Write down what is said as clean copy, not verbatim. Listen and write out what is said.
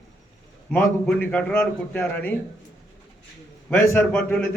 మాకు కొన్ని కట్టడాలు కొట్టారని వైఎస్ఆర్ పార్టీ వాళ్ళు అయితే.